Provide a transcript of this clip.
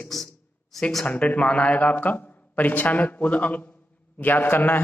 600 मान आएगा आपका। परीक्षा में कुल अंक ज्ञात करना है।